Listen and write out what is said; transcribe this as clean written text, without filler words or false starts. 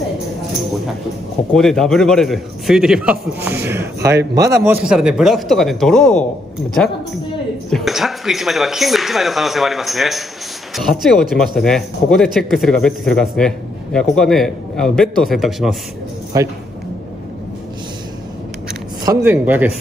1500。ここでダブルバレルついてきます。はい、まだもしかしたらね、ブラフとかね、ドローをジャック1枚とかキング1枚の可能性もありますね。8が落ちましたね。ここでチェックするかベットするかですね。いや、ここはね、ベットを選択します。はい。3500です。